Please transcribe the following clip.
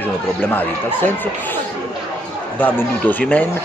Sono problematiche in tal senso. Va venduto Osimhen.